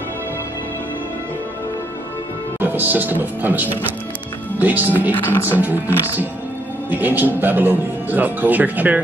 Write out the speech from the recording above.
Of a system of punishment dates to the 18th century BC. The ancient Babylonians. Oh, church.